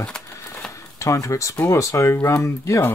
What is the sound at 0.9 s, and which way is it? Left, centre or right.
Speech, left.